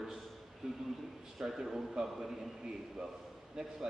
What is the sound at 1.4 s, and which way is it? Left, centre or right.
Speech, centre.